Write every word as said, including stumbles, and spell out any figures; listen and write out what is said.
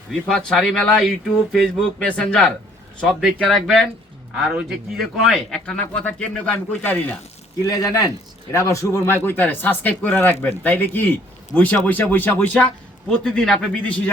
রিফাত শাড়ি মেলা YouTube, Facebook, Messenger সব দেখে রাখবেন। আর ওই যে কি যে কয় একটা না কথা কেমনে কয় আমি কইতারি না, কি লে জানেন, এটা আবার শুভর মায় কইতারে, সাবস্ক্রাইব করে রাখবেন। তাইলে কি বৈশা বৈশা বৈশা বৈশা প্রতিদিন আপনি বিদেশি।